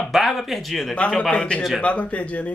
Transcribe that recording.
Barba Perdida. O que é o Barba Perdida? Barba Perdida.